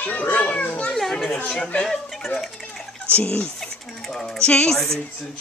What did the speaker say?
Really? You mean a chimney? Yeah. Chase. Chase. 5/8 inch.